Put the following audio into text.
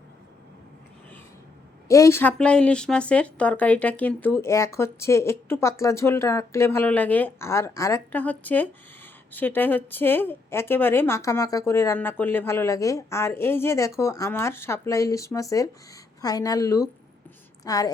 এই শাপলা ইলিশ মাছের তরকারিটা কিন্তু এক হচ্ছে একটু পাতলা ঝোল রাখলে ভালো লাগে, আর আরেকটা হচ্ছে সেটাই হচ্ছে একেবারে মাখা মাখা করে রান্না করলে ভালো লাগে। আর এই যে দেখো আমার শাপলা ইলিশ মাছের ফাইনাল লুক। আর।